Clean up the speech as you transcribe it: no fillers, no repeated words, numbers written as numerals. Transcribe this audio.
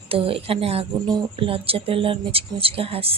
তো এখানে আগুনও লজ্জা পেল আর মুচকে মুচকে হাসছে।